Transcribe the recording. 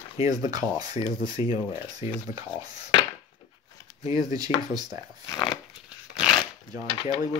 He is the COS. He is the COS. He is the COS. He is the chief of staff. John Kelly was